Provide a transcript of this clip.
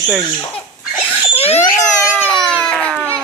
Teng.